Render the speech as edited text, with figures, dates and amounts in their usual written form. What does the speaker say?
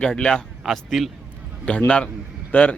घडल्या असतील, घडणार तर.